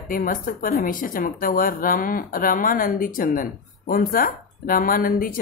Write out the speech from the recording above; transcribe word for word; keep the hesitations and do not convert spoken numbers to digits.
मस्तक पर हमेशा चमकता हुआ राम रामानंदी चंदन। कौन सा? रामानंदी।